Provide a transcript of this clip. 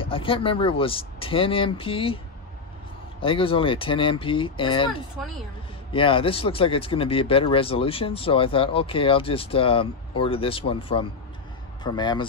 I can't remember, it was 10 MP. I think it was only a 10 MP. And this one's 20 MP. Yeah, this looks like it's going to be a better resolution. So I thought, okay, I'll just order this one from Amazon.